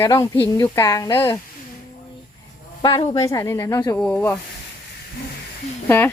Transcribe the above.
ก็ต้องพิงอยู่กลางเด้อ ป้าทูไปใส่นี่นะน้องชมโอบ่ ฮะ